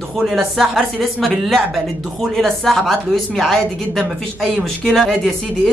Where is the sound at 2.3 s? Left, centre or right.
Centre.